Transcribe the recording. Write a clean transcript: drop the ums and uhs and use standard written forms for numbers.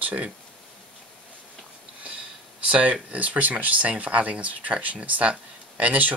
2. So it's pretty much the same for adding and subtraction. It's that initial